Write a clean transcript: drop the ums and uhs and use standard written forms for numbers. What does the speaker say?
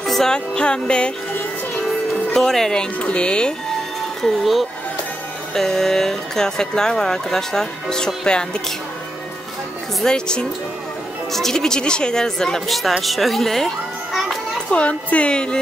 Güzel pembe dore renkli pullu kıyafetler var arkadaşlar. Biz çok beğendik. Kızlar için cicili bicili şeyler hazırlamışlar şöyle. Puanteli.